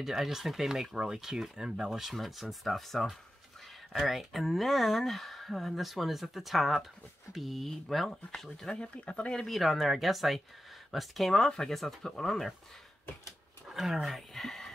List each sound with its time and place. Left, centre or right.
0.0 s speech: centre
8.6 s speech: left
9.3 s speech: centre
9.6 s speech: centre
11.3 s speech: centre
13.7 s a sound: centre
14.0 s speech: centre